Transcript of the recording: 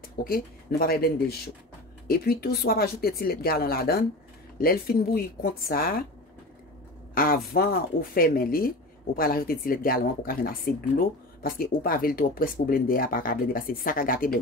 Ok? Nou pa bay blende l cho. Epi tou, si w ap ajoute ti lèt galon ladan l, lè l fin bouyi kont sa, avan ou fèmen li, ou pral ajoute ti lèt galon an pou w ka jwenn ase dlo, paske ou pa vle l twò près pou blendè a pa ka blende, paske sa ka gate blendè.